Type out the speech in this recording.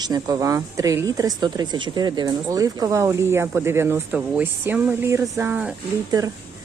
Соняшникова 3 літри 134,90. Оливкова олія по 98 лір за літр.